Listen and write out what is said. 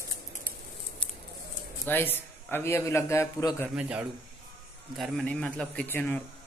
Guys अभी अभी लग गया है पूरा घर में झाड़ू, घर में नहीं मतलब किचन और।